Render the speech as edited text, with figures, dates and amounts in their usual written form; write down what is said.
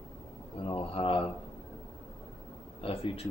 And I'll have Fe2